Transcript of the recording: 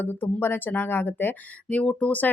ತುಂಬಾ ಚೆನ್ನಾಗಾಗುತ್ತೆ. ನೀವು ಟೂ ಸೈಡ್.